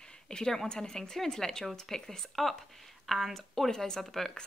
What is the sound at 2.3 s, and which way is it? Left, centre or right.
Speech, centre.